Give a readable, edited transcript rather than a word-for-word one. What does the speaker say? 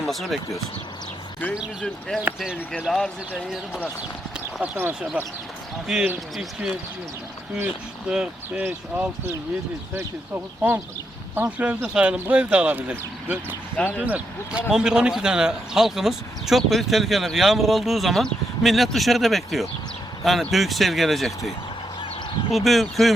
Olmasını bekliyoruz. Köyümüzün en tehlikeli arz eden yeri burası. Alttan aşağı bak. 1, 2, 3, 4, 5, 6, 7, 8, 9, 10. Aha şu evde sayalım. Bu evde alabilir. Yani döner. 11-12 tane halkımız çok büyük tehlikeli. Yağmur olduğu zaman millet dışarıda bekliyor. Yani büyük sel gelecek diye. Bu büyük köy.